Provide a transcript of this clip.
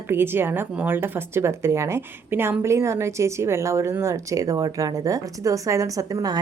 പ്രീജയാണ്, മോളുടെ first birthday ആണ്. പിന്നെ അമ്പിളി എന്ന് പറഞ്ഞ ചേച്ചി വെള്ളാവൂരിൽ നിന്ന് ചെയ്ത ഓർഡറാണിത്. കുറച്ച് ദിവസമായതുകൊണ്ട് സത്യം പറഞ്ഞാൽ.